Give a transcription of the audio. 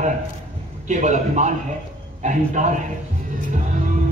केवल अभिमान है, अहंकार है।